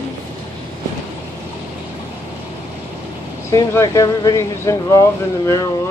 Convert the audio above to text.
Seems like everybody who's involved in the marijuana